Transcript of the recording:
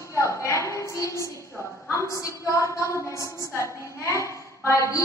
When we feel secure, हम secure कब महसूस करते हैं? By